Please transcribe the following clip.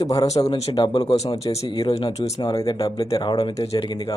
భరోసా గురించి డబ్బుల కోసం వచ్చేసి ఈ రోజున చూసిన వాళ్ళైతే డబ్బులు అయితే రావడం అయితే జరిగింది.